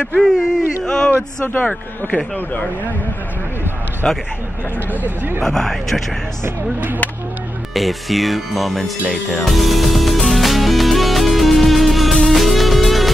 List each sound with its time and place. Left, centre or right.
0.0 s speech: centre
1.4 s a man's voice: left
4.0 s speech: centre
5.4 s speech: centre
7.7 s speech: centre
9.4 s music: centre